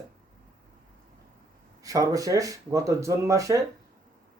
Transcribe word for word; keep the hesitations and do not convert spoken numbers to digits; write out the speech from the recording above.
সর্বশেষ গত জুন মাসে।